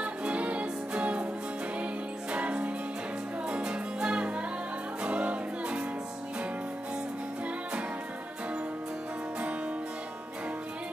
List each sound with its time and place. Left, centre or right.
0.0 s music: right
2.3 s music: right